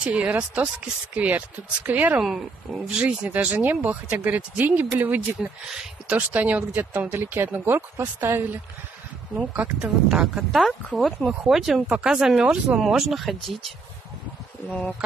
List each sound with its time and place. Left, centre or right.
0.0 s speech: centre
2.2 s speech: centre
3.0 s speech: centre
9.4 s speech: centre
14.7 s speech: centre